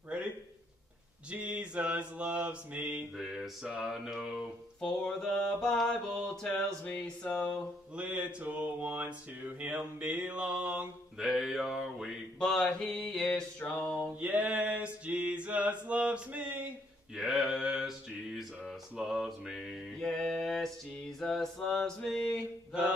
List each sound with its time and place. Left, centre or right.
1.3 s mantra: centre
3.2 s mantra: centre
4.7 s mantra: centre
7.9 s mantra: right
11.1 s a sound: centre
12.4 s mantra: centre
14.2 s a sound: right
17.1 s mantra: centre